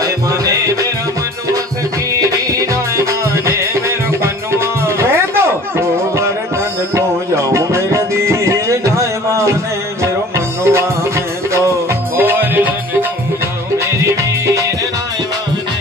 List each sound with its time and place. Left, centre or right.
0.0 s music: right
2.2 s music: right
10.6 s music: right
12.2 s music: right
14.0 s music: right